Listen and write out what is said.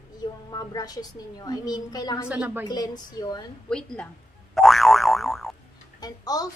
Yung mga brushes ninyo. I mean, kailangan nyo Nasaan na ba yun? I-cleanse yun. Wait lang. And also,